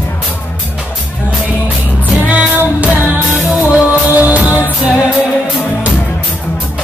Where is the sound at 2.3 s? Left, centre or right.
Right.